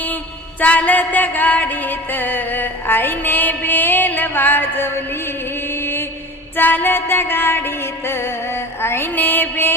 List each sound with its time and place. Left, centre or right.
0.6 s music: left